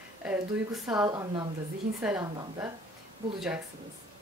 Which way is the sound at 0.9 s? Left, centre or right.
Centre.